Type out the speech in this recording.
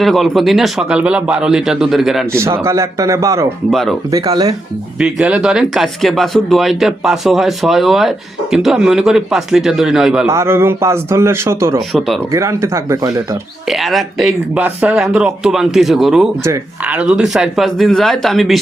অল্প দিনে সকালবেলা 12 লিটার দুধের গ্যারান্টি। সকালে একটানে 12, 12। বিকালে? বিকালে ধরেন কাজকে বাছুর দোয়াইতে 5ও হয় 6ও হয়, কিন্তু আমি মনে করি 5 লিটার ধরে নেওয়াই ভালো। 12 এবং 5 ধরলে 17। 17। গ্যারান্টি থাকবে কয় লিটার? আর একটা এই বাচ্চা এখন তো রক্ত ভাঙতেছে গরু, আর যদি 4-5 দিন যায় তো আমি 20।